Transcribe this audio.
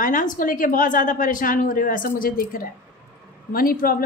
Finance को लेके बहुत ज़्यादा परेशान हो रहे हो, ऐसा मुझे दिख रहा है। Money problem.